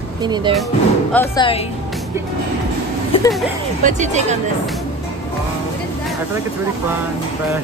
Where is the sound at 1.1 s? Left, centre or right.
Centre.